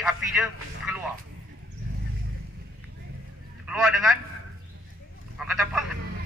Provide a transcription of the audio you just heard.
Api dia keluar. Keluar dengan, orang kata apa?